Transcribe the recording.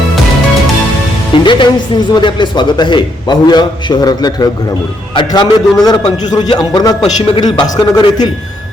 India times न्यूजमध्ये आपले स्वागत आहे. पाहूया शहरातल्या ठळक घडामोडी. 18 मे 2025 रोजी अंबरनाथ पश्चिमेकडील भास्करनगर येथील.